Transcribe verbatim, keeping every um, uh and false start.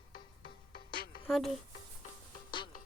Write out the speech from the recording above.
Hadi.